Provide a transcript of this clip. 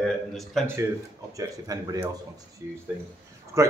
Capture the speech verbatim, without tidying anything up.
And there's plenty of objects if anybody else wants to use things. It's great.